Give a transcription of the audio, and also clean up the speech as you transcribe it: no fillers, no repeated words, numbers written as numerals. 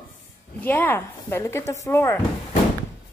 Yeah, but look at the floor.